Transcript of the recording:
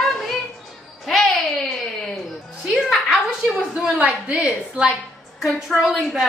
Me. Hey, she's not, I wish she was doing like this, like controlling the.